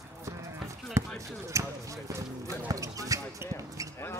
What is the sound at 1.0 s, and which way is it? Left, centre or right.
Speech, right.